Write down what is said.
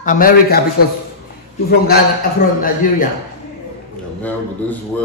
America because you from Ghana, from Nigeria. Yeah, America, this is where.